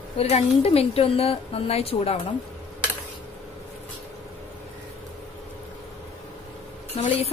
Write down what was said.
ഒരു 2 മിനിറ്റ് ഒന്ന് നന്നായി ചൂടാവണം. നമ്മൾ ഈ